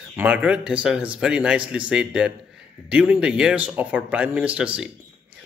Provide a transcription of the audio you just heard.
Margaret Thatcher has very nicely said that during the years of her prime ministership,